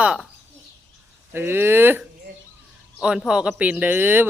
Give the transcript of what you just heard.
เออ อ้อนพ่อก็เป็นเด้อ